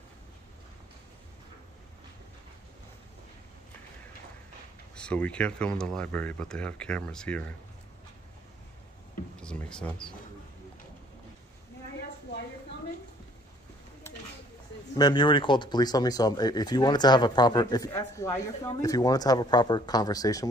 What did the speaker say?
So we can't film in the library, but they have cameras here. Doesn't make sense. May I ask why you're filming? Ma'am, you already called the police on me, so if you wanted to have a proper... Can I just ask why you're filming? If you wanted to have a proper conversation